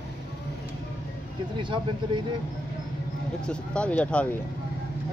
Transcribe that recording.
کتنی سب بنت لئی جی؟ 127 یا 28 ہے۔